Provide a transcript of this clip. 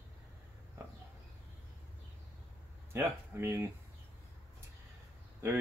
Yeah, I mean, there